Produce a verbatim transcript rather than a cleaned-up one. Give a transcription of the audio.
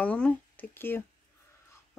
Такие.